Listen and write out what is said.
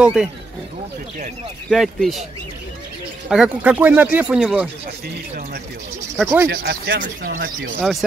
Желтый? Желтый 5. 5000. А какой напев у него? Овсяничного напева. Какой? Овсяночного напева.